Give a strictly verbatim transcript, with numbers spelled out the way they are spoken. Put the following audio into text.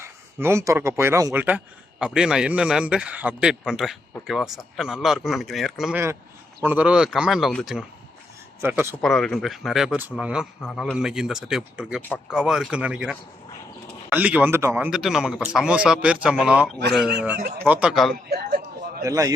நோன்பு திறக்க போயெல்லாம் உங்கள்கிட்ட அப்படியே நான் என்னென்னு அப்டேட் பண்ணுறேன், ஓகேவா? சட்டை நல்லா இருக்கும்னு நினைக்கிறேன். ஏற்கனவே போன தடவை கமெண்டில் வந்துச்சுங்க, சட்டை சூப்பராக இருக்குன்ட்டு நிறைய பேர் சொன்னாங்க. அதனால் இன்னைக்கு இந்த சட்டையை போட்டிருக்கு, பக்காவாக இருக்குன்னு நினைக்கிறேன். பள்ளிக்கு வந்துட்டோம். வந்துட்டு நமக்கு இப்போ சமோசா, பேர்ச்சம்பளம், ஒரு புரோத்தக்கால் எல்லாம்.